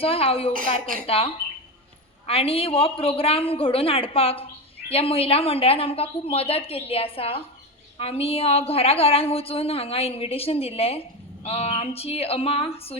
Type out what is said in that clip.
हांव येवकार करता आनी हो प्रोग्राम घडोवन हाडपाक ह्या महिला मंडळान आमकां खूब मदत केल्ली आसा. आमी घरा घरान वचून हांगा इन्विटेशन दिलें. आमची अमा.